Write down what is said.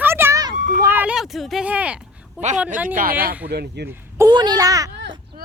เขาด่ากูว่าแล้วถือแท้ๆ อุ้ย ต้นอันนี้แหม กูเดินอยู่นี่ กูนี่ล่ะ